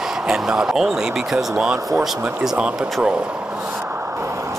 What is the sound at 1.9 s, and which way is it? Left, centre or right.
Speech, centre.